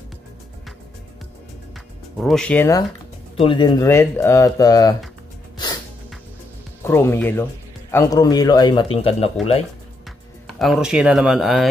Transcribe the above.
Rose Sienna, Toluidine Red at Chrome Yellow. Ang chrome yellow ay matingkad na kulay. Ang Rose Sienna naman ay